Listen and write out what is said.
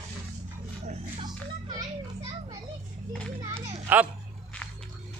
Up.